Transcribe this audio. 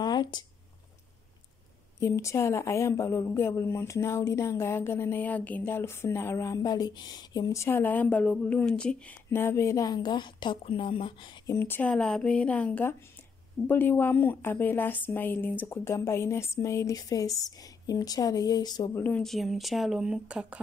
Ye mukyala ayambala olugoye buli muntu n'awulira ng'ayagala naye agende alufune alwambale. Ye mukyala ayambala obulungi n'abeera nga takunama. Ye mukyala abeera nga buli wamu abeera asmilinze, kwegamba ayina smiley face. Ye mukyala eyeeyisa obulungi, ye mukyala omukkakkamu.